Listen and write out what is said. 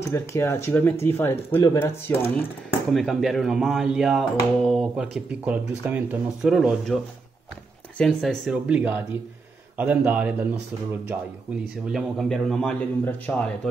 Perché ci permette di fare quelle operazioni come cambiare una maglia o qualche piccolo aggiustamento al nostro orologio senza essere obbligati ad andare dal nostro orologiaio. Quindi se vogliamo cambiare una maglia di un bracciale,